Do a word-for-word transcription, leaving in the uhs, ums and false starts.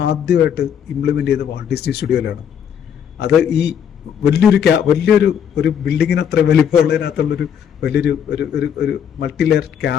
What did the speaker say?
ആദ്യമായിട്ട് ഇംപ്ലിമെൻറ്റ് ചെയ്ത Walt Disney സ്റ്റുഡിയോയിലാണ്. അത് ഈ വലിയൊരു ക്യാ വലിയൊരു ഒരു ബിൽഡിങ്ങിന് അത്ര വലിപ്പമുള്ളതിനകത്തുള്ളൊരു വലിയൊരു ഒരു ഒരു ഒരു മൾട്ടി ലെയർ.